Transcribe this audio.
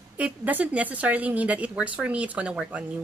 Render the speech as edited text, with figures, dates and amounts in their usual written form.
It doesn't necessarily mean that it works for me, it's gonna work on you.